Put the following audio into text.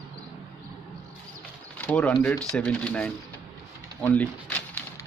479 only.